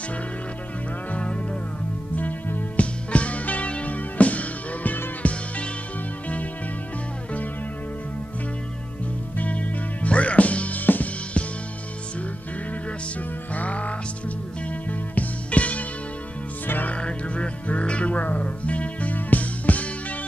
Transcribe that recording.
Olha! Seguir esse rastro de sangue vermelho.